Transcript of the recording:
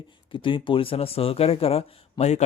की तुम्ही पोलिसांना सहकार्य करा. माझी.